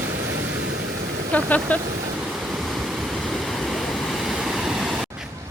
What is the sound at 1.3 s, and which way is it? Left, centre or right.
Speech, left.